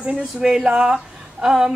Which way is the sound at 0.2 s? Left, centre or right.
Centre.